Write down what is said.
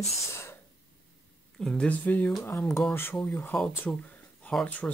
In this video I'm gonna show you how to hard